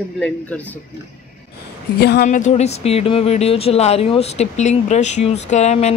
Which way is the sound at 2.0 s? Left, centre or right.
Left.